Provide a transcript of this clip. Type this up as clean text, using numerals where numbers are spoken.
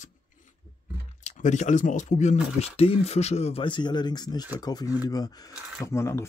Werde ich alles mal ausprobieren. Ob ich den fische, weiß ich allerdings nicht. Da kaufe ich mir lieber nochmal eine andere.